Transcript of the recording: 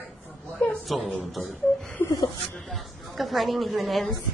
It's all target. Good morning, M&M's.